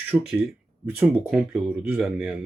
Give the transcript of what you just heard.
Şu ki bütün bu komploları düzenleyenler